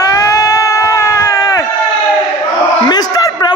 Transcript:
Mister.